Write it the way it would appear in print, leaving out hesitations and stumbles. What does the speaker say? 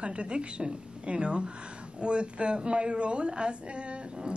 Contradiction, you know, with my role as a